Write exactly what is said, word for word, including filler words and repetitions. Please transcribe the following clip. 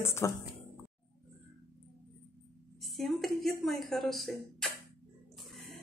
Всем привет, мои хорошие!